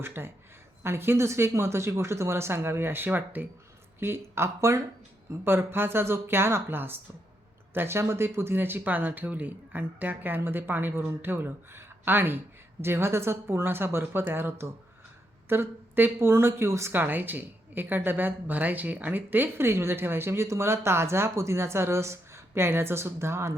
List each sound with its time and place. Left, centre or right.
0.0 s speech: right